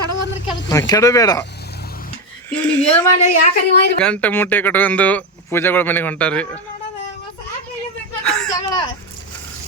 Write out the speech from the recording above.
ಕೆಡಬೇಡ. ಇವ್ನಿಗೆ ಏನ್ ಮಾಡಿ ಯಾಕರಿ? ಗಂಟೆ ಮೂಟೆ ಕಟ್ಕೊಂಡು ಪೂಜೆಗಳ ಮನೆಗೆ ಹೊಂಟಾರ್ರಿ. ಜಗಳ.